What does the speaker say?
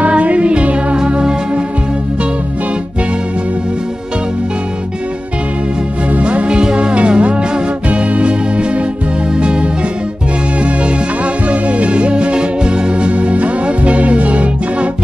Maria. Maria. Ave, Ave, Ave.